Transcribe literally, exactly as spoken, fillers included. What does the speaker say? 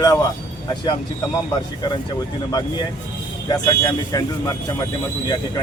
मिळावा अशी आमची तमाम बार्शीकरांच्या वतीनं मागणी आहे. त्यासाठी आम्ही कॅन्डल मार्चच्या माध्यमातून या ठिकाणी.